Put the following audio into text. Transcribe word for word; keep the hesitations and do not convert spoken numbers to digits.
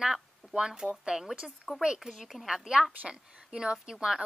Not one whole thing, which is great because you can have the option. You know, if you want a